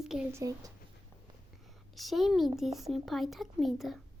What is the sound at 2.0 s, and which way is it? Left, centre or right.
A woman's voice, centre.